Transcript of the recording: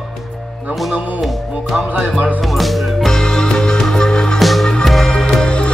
너무너무 감사의 말씀을.